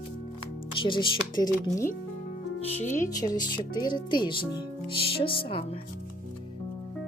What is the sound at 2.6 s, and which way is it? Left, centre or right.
Speech, left.